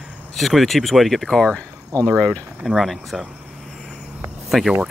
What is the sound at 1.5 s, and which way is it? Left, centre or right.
Speech, left.